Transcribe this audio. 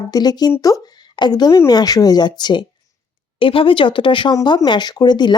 দিলে কিন্তু একদমই ম্যাশ হয়ে যাচ্ছে। এভাবে যতটা সম্ভব ম্যাশ করে দিলাম।